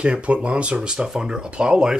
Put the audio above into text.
Can't put lawn service stuff under a Plowlife.